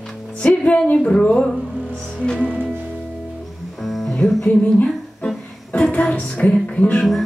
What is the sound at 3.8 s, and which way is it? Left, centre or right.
Music, centre.